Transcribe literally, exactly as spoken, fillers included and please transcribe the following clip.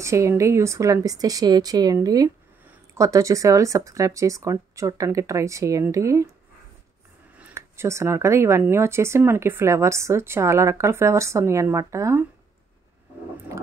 చేయండి, యూస్ఫుల్ అనిపిస్తే షేర్ చేయండి. కొత్త చూసేవాళ్ళు సబ్స్క్రైబ్ చేసుకొని చూడటానికి ట్రై చేయండి. చూస్తున్నారు కదా, ఇవన్నీ వచ్చేసి మనకి ఫ్లవర్స్, చాలా రకాల ఫ్లవర్స్ ఉన్నాయి అన్నమాట.